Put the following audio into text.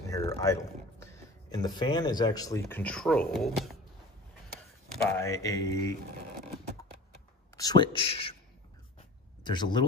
Here idling. And the fan is actually controlled by a switch. There's a little